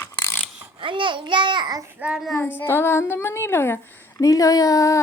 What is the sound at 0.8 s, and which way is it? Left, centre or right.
A child's voice, right.